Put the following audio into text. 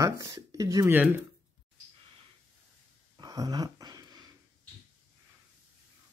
Et du miel. Voilà.